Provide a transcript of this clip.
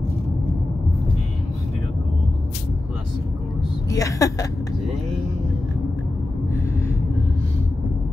Damn, they got the whole classic course. Yeah. Damn.